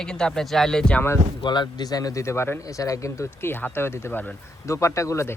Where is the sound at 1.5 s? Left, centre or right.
Left.